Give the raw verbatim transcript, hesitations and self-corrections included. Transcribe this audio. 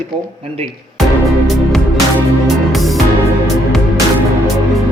நன்றி.